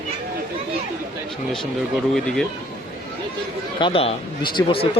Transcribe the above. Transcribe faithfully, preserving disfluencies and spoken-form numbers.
সুন্দর সুন্দর গরু এদিকে। কাদা, বৃষ্টি পড়ছে তো।